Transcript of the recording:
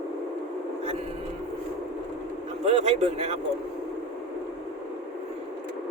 อัน อำเภอไผ่บึงนะครับผม